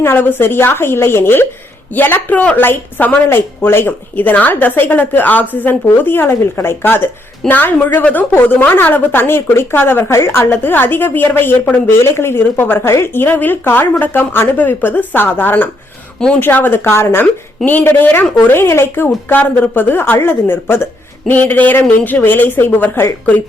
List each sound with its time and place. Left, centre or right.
0.0 s a woman's voice: left